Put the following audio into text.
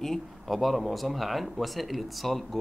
عبارة معظمها عن وسائل اتصال.